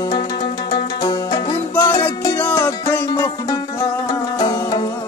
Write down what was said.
مبارک راکئ مخلوقا۔